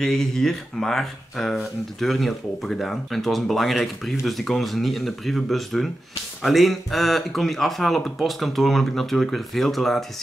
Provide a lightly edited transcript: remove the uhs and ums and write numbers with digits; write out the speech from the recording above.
Hier, maar de deur niet had open gedaan. En het was een belangrijke brief, dus die konden ze niet in de brievenbus doen. Alleen, ik kon die afhalen op het postkantoor, maar heb ik natuurlijk weer veel te laat gezien.